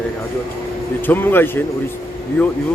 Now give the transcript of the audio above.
아주 전문가이신 우리.